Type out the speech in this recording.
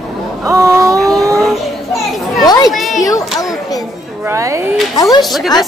Oh, What a cute elephant. Right? I wish. Look at this.